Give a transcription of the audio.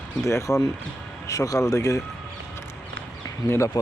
কিন্তু এখন সকাল দিকে নিরাপদ।